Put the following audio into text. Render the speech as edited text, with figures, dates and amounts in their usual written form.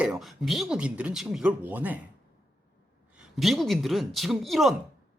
미국인들은 지금 이걸 원해. 미국인들은 지금 이런